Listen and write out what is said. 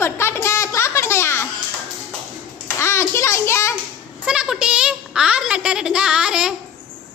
காட்டுங்க, கிளாப் பண்ணுங்கய்யா. கீழே வைங்க. சனா குட்டி, 6 லெட்டர் எடுங்க. 6.